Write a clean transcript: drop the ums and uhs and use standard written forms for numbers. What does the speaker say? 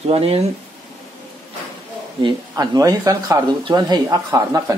Chuanin a hnuai hi kan khar duh chuan hei a kharna kan.